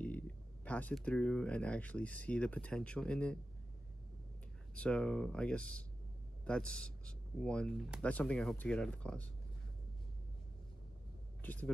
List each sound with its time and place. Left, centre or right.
0.7 s speech: centre
4.7 s speech: centre
11.4 s speech: centre